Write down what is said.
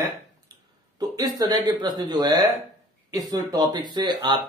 तो इस तरह के प्रश्न जो है इस टॉपिक से आप।